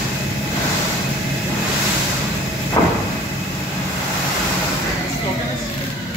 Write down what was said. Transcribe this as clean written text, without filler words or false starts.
Let's go, guys.